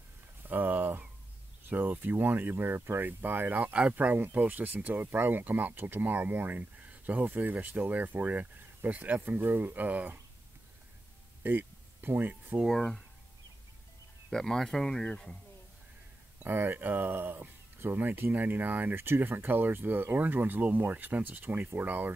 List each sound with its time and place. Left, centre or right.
0.5 s speech: right
11.4 s speech: right
12.6 s speech: centre
14.3 s speech: centre
16.4 s speech: right